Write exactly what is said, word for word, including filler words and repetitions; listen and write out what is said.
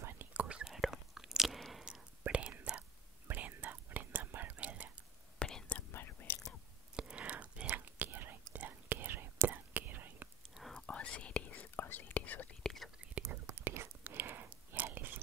Stephanie Cusaro, Brenda, Brenda, Brenda Marbella, Brenda Marbella, Blanquirri, Blanquirri, Blanquirri, Osiris, Osiris, Osiris, Osiris, Osiris y Alice.